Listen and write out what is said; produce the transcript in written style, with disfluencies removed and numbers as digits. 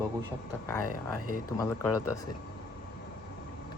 बघू शकता काय आहे, तुम्हाला कळत असेल.